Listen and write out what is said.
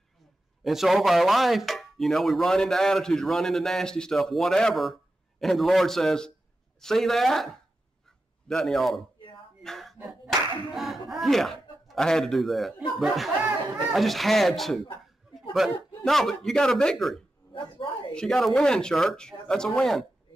And so over our life, you know, we run into attitudes, run into nasty stuff, whatever. And the Lord says, see that? Doesn't he, Autumn? Yeah. Yeah, I had to do that. But I just had to. But no, but you got a victory. That's right. She got a win, church. That's a win.